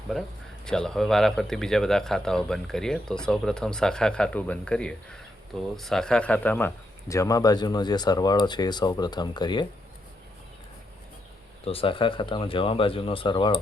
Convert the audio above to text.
બરાબર. ચાલો, હવે વારાફરતી બીજા બધા ખાતાઓ બંધ કરીએ. તો સૌપ્રથમ શાખા ખાતું બંધ કરીએ. તો શાખા ખાતામાં જમા બાજુનો જે સરવાળો છે એ સૌપ્રથમ કરીએ. તો શાખા ખાતામાં જમા બાજુનો સરવાળો.